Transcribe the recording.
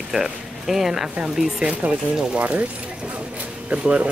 Up. And I found these San Pellegrino waters, the blood